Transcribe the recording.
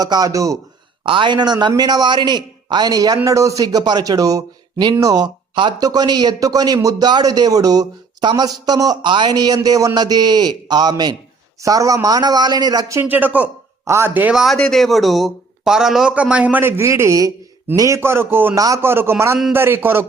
కాదు. ఆయనను నమ్మిన వారిని ఆయన ఎన్నడూ సిగ్గుపరచుడు. నిన్ను హత్తుకొని ఎత్తుకొని ముద్దాడు దేవుడు. సమస్తము ఆయన యందే ఉన్నది. ఆమేన్. సర్వ మానవాళిని రక్షించుటకు ఆ దేవాది దేవుడు పరలోక మహిమని వీడి నీ కొరకు, నా కొరకు, మనందరి కొరకు.